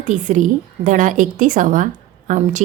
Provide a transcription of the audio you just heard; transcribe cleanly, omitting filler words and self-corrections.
तिसरी, धडा 31वा, आमची.